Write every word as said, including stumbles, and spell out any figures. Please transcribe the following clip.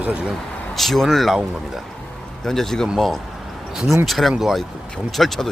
지금 지원을 나온 겁니다. 현재 지금 뭐 군용 차량도 와 있고 경찰차도.